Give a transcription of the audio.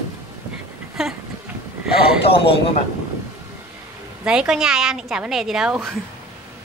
Nó không cho mồm cơ mà. Giấy có nhai ăn thì chả vấn đề gì đâu.